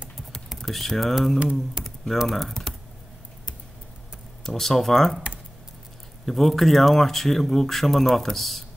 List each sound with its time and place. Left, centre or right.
0.6 s speech: centre
1.4 s speech: right
2.2 s speech: centre
4.4 s speech: centre
6.2 s speech: centre